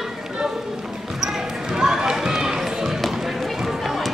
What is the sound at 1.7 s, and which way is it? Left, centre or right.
Run, right.